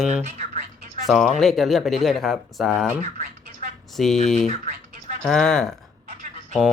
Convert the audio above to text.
1 2 เลขจะเลื่อนไปเรื่อยๆนะครับ 3 4 5